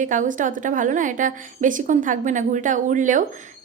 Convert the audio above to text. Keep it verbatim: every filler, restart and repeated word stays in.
কাগজটা অতটা ভালো না, এটা বেশিক্ষণ থাকবে না ঘুড়িটা উড়লেও।